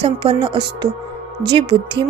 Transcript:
संपन्न असतो. जी बुद्धी.